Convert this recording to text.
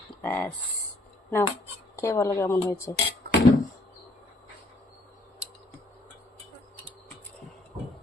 ব্যাস, নাও খেয়ে বলো কেমন হয়েছে।